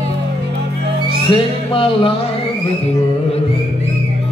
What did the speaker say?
Sing my life with words.